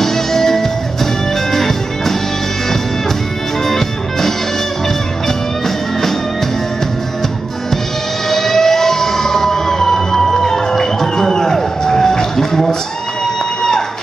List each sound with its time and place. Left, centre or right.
0.0 s music: centre
3.6 s music: centre
8.3 s fire engine: centre
13.6 s a sound: centre